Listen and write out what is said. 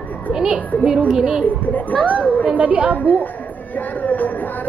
Ini biru gini. Yang tadi abu.